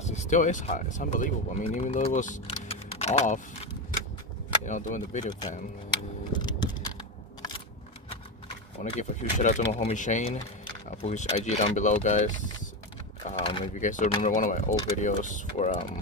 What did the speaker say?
It still is hot. It's unbelievable. I mean, even though it was off, you know, doing the video cam. I want to give a huge shout out to my homie Shane. I'll put his IG down below, guys. If you guys don't remember one of my old videos for